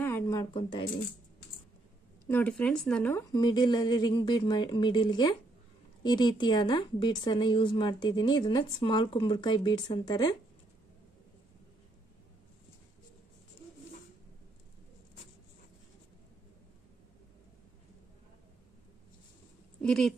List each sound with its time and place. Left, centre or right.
0.0 s a sound: centre
2.2 s a woman's voice: centre
19.8 s speech: centre